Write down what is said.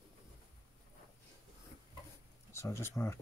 So I just mark.